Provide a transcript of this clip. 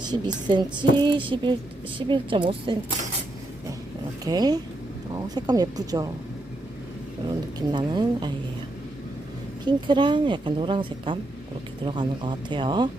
12cm, 11, 11.5cm. 네, 이렇게 색감 예쁘죠? 이런 느낌 나는 아이예요. 핑크랑 약간 노랑 색감 이렇게 들어가는 것 같아요.